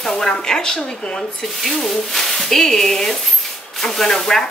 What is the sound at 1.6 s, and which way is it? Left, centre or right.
Speech, centre.